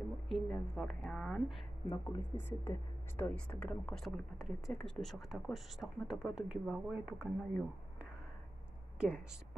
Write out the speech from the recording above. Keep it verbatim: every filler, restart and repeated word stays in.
Μου είναι δωρεάν. Με ακολουθήσετε στο Instagram Κωστόγλου Πατρίτσια και στους οκτακόσιους θα έχουμε το πρώτο giveaway του καναλιού. Και